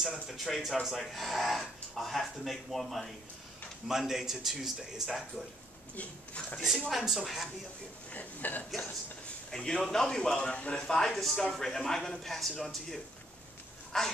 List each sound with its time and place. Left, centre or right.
0.3 s a man's voice: centre
5.9 s speech: left
6.9 s speech: centre
8.1 s speech: left
9.5 s a man's voice: centre
11.1 s a man's voice: centre